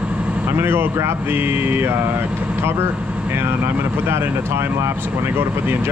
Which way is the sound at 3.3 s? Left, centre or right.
Right.